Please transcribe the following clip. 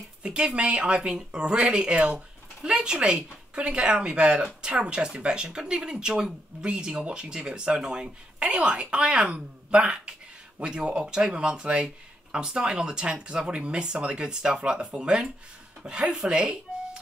Forgive me, I've been really ill. Literally couldn't get out of my bed, a terrible chest infection. Couldn't even enjoy reading or watching TV. It was so annoying. Anyway, I am back with your October monthly. I'm starting on the 10th because I've already missed some of the good stuff like the full moon. But hopefully,